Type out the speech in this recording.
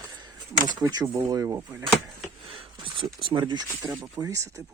Москвичу було і в Опелі. Ось цю смердючку треба повісити.